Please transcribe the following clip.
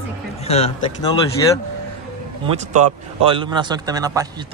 Tecnologia muito top. Ó, iluminação aqui também na parte de